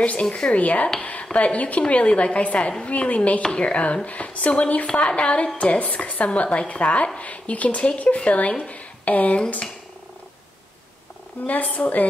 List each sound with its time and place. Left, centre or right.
0.0 s a woman's voice: left
11.4 s speech: left